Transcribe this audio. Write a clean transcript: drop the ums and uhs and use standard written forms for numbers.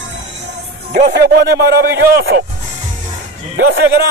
Dios es bueno y maravilloso. Dios es grande.